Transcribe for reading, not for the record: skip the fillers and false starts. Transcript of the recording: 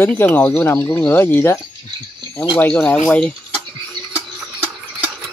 Đứng kêu ngồi kêu nằm kêu ngửa gì đó. Em quay câu này em quay đi.